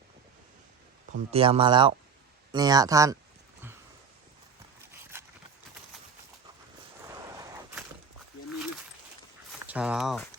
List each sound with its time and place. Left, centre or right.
1.3 s speech: centre
5.1 s a sound: centre
9.5 s speech: centre